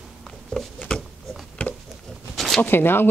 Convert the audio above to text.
Okay, now I'm